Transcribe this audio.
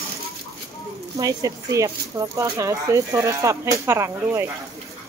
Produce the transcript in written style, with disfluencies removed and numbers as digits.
ไม้เสียบๆ แล้วก็หาซื้อโทรศัพท์ให้ฝรั่งด้วย